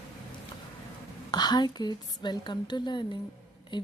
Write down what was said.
Hi kids, welcome to learning.